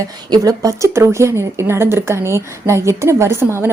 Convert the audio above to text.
இவ்வளவு பச்சை துரோகியா நடந்திருக்கானே, நான் எத்தனை வருஷம் அவனை